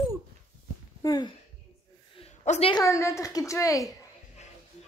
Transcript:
Dat is 39 keer 2.